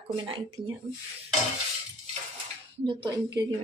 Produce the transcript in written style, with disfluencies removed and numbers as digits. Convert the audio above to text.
ᱠᱚ ᱢᱮᱱᱟᱜ ᱜᱮᱛᱤᱧᱟ᱾ ᱡᱚᱛᱚ ᱤᱱᱠᱟᱹ ᱜᱮ᱾